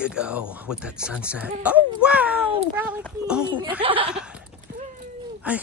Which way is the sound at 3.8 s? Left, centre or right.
Centre.